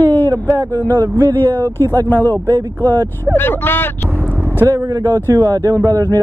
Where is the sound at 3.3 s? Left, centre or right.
Left.